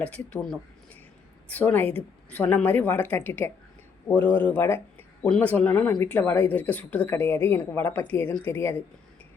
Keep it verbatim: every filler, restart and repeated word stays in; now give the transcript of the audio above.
வளர்ச்சி தூண்டும். ஸோ நான் இது சொன்ன மாதிரி வடை தட்டிட்டேன். ஒரு ஒரு வடை, உண்மை சொல்லணுன்னா நான் வீட்டில் வடை இது வரைக்கும் சுட்டது கிடையாது. எனக்கு வடை பற்றி எதுவும் தெரியாது.